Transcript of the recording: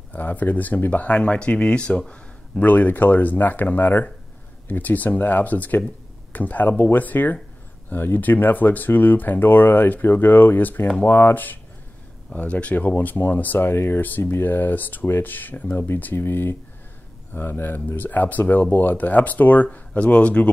I figured this is going to be behind my TV, so really the color is not going to matter. You can see some of the apps it's compatible with here. YouTube, Netflix, Hulu, Pandora, HBO Go, ESPN Watch. There's actually a whole bunch more on the side here. CBS, Twitch, MLB TV. And then there's apps available at the App Store as well as Google.